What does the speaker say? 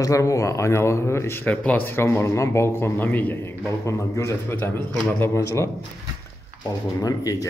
Bo'lgan aynalar, eshiklar plastik almarindan, balkondan ega. Balkondan ko'rsatib o'tamiz, hurmatli obunachilar. Balkondan ega.